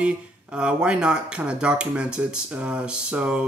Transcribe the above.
Why not kind of document it so